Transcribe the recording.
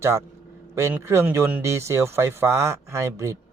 จักร เป็นเครื่องยนต์ดีเซลไฟฟ้าไฮบริด